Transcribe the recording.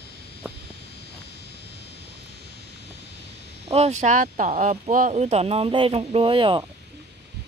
Ô sao tỏ bữa ư tỏ nom đây trong đuôi rồi.